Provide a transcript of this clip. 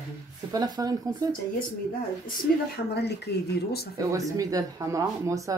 C'est pas la farine complète? هي سميده، السميده الحمراء اللي كيديروا صافي. هو السميده الحمراء. Moi ça.